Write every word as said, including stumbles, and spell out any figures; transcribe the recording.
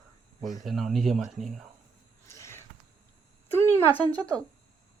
বলছে নাও, নিজে মাছ নিয়ে নাও। তুমি মাছ আনছো তো?